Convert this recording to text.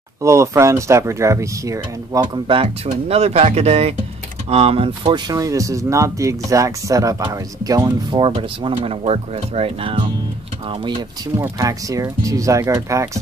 Hello friends, Dapper Draby here, and welcome back to another pack a day. Unfortunately, this is not the exact setup I was going for, but it's one I'm going to work with right now. We have two more packs here, two Zygarde packs.